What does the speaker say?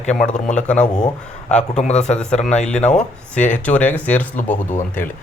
ಮಾಡೋದ್ರ ಮೂಲಕ ನಾವು ಆ ಕುಟುಂಬದ ಸದಸ್ಯರನ್ನು ಇಲ್ಲಿ ನಾವು ಹೆಚ್ಚುವರಿಯಾಗಿ ಸೇರಿಸಲಬಹುದು ಅಂತೇಳಿ.